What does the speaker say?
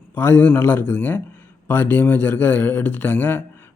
பாதி வந்து நல்லா இருக்குதுங்க, பாதி டேமேஜாக இருக்குது, அதை எடுத்துட்டாங்க.